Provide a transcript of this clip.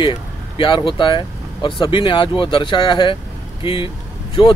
प्यार होता है और सभी ने आज वो दर्शाया है कि जो।